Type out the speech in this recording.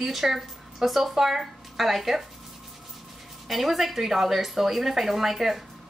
Future, but so far I like it. And it was like $3, so even if I don't like it,